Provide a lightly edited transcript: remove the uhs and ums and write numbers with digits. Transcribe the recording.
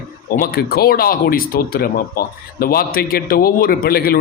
உமக்கு கோடா கோடி ஸ்தோத்திரம் அப்பா. இந்த வார்த்தை கேட்ட ஒவ்வொரு பிள்ளைகளுடைய.